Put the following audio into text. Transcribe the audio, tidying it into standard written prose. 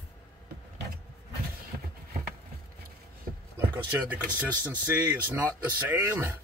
Like I said, the consistency is not the same.